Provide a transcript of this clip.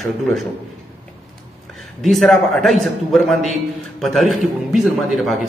دوړه شو. دې سره په 28 اکتوبر باندې په تاریخ کې په لومړي ځل باندې د پاکستان.